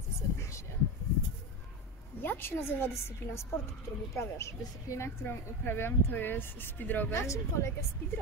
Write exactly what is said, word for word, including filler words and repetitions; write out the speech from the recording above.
Serdecznie. Jak się nazywa dyscyplina sportu, którą uprawiasz? Dyscyplina, którą uprawiam, to jest speedrower. Na czym polega speedrower?